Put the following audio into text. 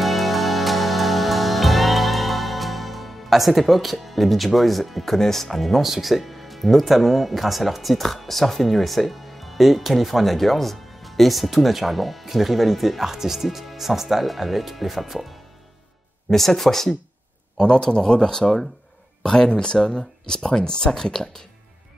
À cette époque, les Beach Boys connaissent un immense succès, notamment grâce à leur titre Surfin' USA et California Girls, et c'est tout naturellement qu'une rivalité artistique s'installe avec les Fab Four. Mais cette fois-ci, en entendant Rubber Soul, Brian Wilson, il se prend une sacrée claque.